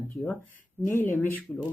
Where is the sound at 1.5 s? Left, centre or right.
Left.